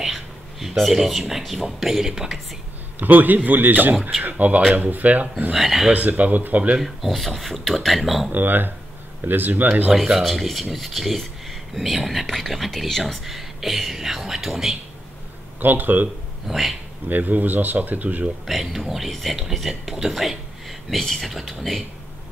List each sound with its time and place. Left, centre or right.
0.0 s a sound: centre
1.6 s speech: centre
3.0 s speech: right
5.5 s speech: centre
5.9 s speech: right
6.8 s speech: centre
8.3 s speech: right
9.9 s speech: centre
13.1 s speech: centre
15.6 s speech: right
16.4 s speech: centre
17.1 s speech: right
18.5 s speech: centre